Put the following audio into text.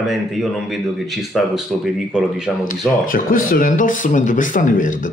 Io non vedo che ci sta questo pericolo, diciamo, di sorta. Cioè, questo è un endorsement per Stani Verde.